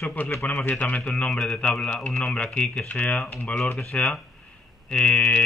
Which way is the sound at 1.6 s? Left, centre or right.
Centre.